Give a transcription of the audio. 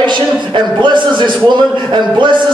And blesses this woman and blesses